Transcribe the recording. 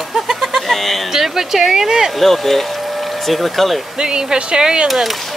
Damn. Did it put cherry in it? A little bit. See, look at the color. They're eating fresh cherry and then.